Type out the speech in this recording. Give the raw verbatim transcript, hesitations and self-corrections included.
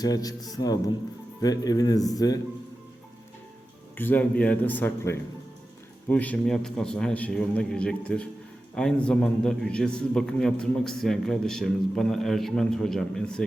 Çıktısını alın ve evinizde güzel bir yerde saklayın. Bu işlemi yaptıktan sonra her şey yoluna girecektir. Aynı zamanda ücretsiz bakım yaptırmak isteyen kardeşlerimiz bana Ercüment Hocam.